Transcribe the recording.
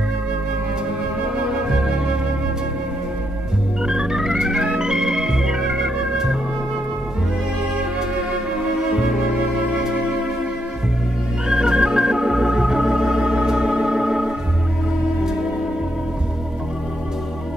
(no speech)